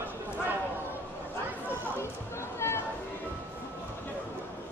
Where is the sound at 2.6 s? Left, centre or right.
Left.